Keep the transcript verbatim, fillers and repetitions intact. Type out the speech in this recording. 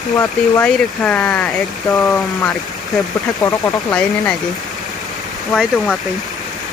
Watui wai rekha ekdom mar khe bwthai kotor kotor khlai naidi wai tong watui.